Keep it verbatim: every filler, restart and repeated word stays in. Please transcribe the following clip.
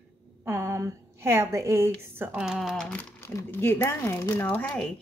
um, have the eggs to um get done, you know, hey.